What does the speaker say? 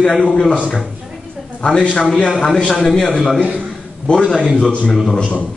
Λίγο πιο ελαστικά. Αν έχεις αναιμία δηλαδή, μπορείς να γίνεις δότης μυελού των οστών.